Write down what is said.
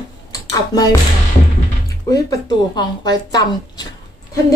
อาบใหม่ค่ะ อุ้ย ประตูห้องข่อยต่ำ ท่าน